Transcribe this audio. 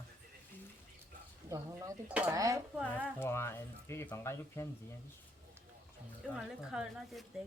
Rồi không nói tiếp khỏe. Qua mà cái còn cái lúc phiên gì. Nhưng mà lấy khơi nó chỉ để.